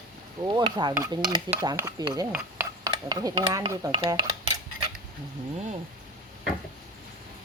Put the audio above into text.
โอ้สร้างนี่เป็น20-30 ปีเลย แต่ก็เฮ็ดงานอยู่ตั้งแต่ อื้อหือ